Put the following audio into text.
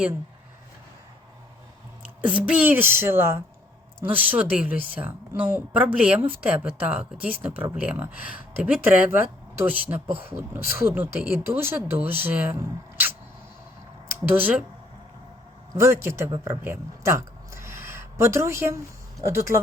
Збільшила. Ну що дивлюся? Ну, проблеми в тебе, так, дійсно проблеми. Тобі треба точно схуднути і дуже-дуже, дуже великі в тебе проблеми. Так. По-друге, тут.